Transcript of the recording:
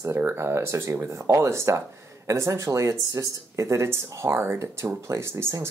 That are associated with it, all this stuff. And essentially, it's just that it's hard to replace these things.